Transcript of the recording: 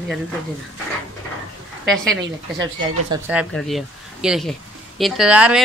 जरूर कर देना, पैसे नहीं लगते सब्सक्राइब कर दिया। ये देखिए इंतज़ार में।